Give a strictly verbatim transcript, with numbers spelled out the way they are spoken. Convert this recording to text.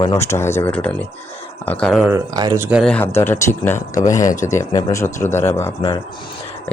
নষ্ট হয়ে যাবে টোটালি। কারোর আয় রোজগারে হাত দেওয়াটা ঠিক না। তবে হ্যাঁ, যদি আপনি আপনার শত্রু দ্বারা বা আপনার।